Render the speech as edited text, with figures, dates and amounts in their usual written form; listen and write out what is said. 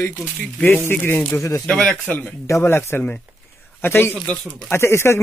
Kurti basic range 210 double XL में, double XL में। अच्छा 210 रुपए। अच्छा इसका।